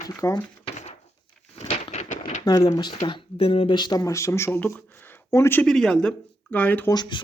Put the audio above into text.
Dakika. Nereden başladık? Ha, deneme 5'ten başlamış olduk. 13'e 1 geldi. Gayet hoş bir